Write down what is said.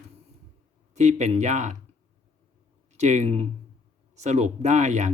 ที่เป็นญาติ จึง สรุปได้อย่าง